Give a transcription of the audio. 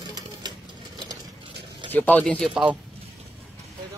Si Upaw din, si Upaw.